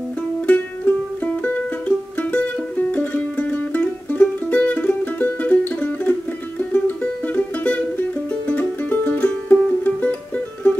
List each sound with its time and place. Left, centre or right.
0.5 s music: left